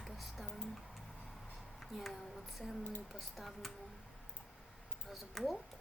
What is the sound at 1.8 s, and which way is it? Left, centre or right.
Speech, centre.